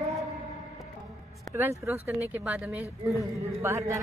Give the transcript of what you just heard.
12th cross करने के बाद हमें बाहर जाना।